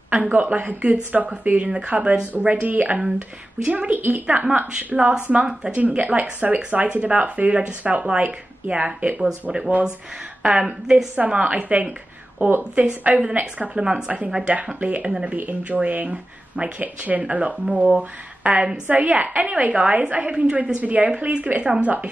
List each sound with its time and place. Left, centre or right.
0.1 s speech: right
4.9 s speech: centre
9.2 s a woman's voice: centre
11.1 s speech: right
12.7 s speech: right
13.8 s a woman's voice: centre
14.8 s a woman's voice: right